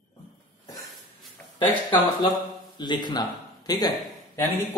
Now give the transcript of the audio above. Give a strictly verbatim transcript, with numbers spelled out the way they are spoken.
Text का मतलब लिखना, ठीक है, यानी कि।